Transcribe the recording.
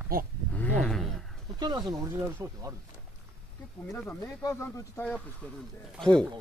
あ、そうなんですね。キャナスのオリジナル商品はあるんですか？結構皆さんメーカーさんとうちタイアップしてるんで。ほう。